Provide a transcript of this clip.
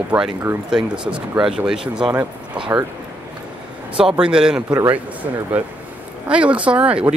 Bride and groom thing that says congratulations on it, the heart. So I'll bring that in and put it right in the center, but I think it looks all right. What do